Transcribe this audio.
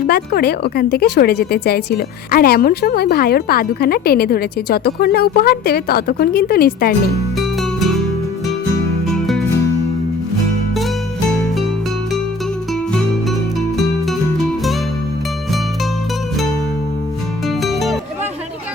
আশীর্বাদ করে ওখান থেকে সরে যেতে চাইছিল। আর এমন সময় ভাই ওর পা দুখানা টেনে ধরেছে, যতক্ষণ না উপহার দেবে ততক্ষণ কিন্তু নিস্তার নেই।